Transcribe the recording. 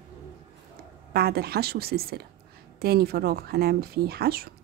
بعد الحشو سلسلة، تاني فراغ هنعمل فيه حشو.